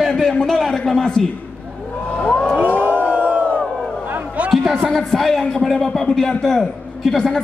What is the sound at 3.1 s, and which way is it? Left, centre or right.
Crowd, right.